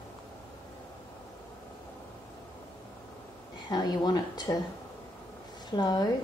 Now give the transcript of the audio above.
How you want it to flow.